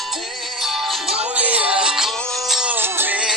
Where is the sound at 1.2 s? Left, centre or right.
Right.